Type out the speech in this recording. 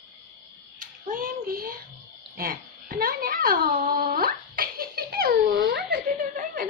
Coi em kìa. Nè, nó nói nè.